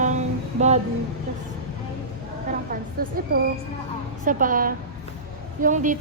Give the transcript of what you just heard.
Body. Tapos, parang pants. Tapos ito, sa paa. Yung dito.